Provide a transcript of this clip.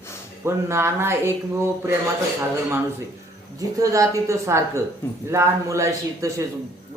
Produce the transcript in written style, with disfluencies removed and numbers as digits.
पण नाना एकमेव प्रेमाचा सागर माणूस आहे. जिथं जा तिथं सारखं लहान मुलाशी तसेच.